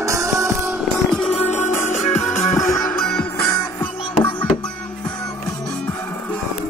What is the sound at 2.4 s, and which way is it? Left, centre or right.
Music, left.